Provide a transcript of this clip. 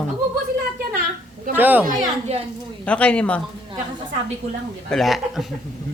Huwag mo ubusin lahat yan, ah. Chong. Ayan. Ano kainin mo? Kakasabi ko lang, di ba? Wala.